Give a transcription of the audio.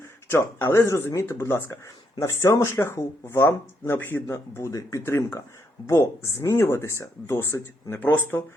Що, але зрозумійте, будь ласка, на всьому шляху вам необхідна буде підтримка, бо змінюватися досить непросто.